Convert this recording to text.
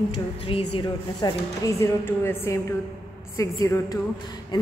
To 30, sorry, 302 is same to 602. In